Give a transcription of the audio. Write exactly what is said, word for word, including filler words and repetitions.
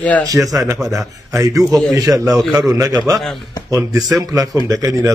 Shi yasa na faɗa. I do hope, insha Allah, karo na gaba on the same platform da kanina.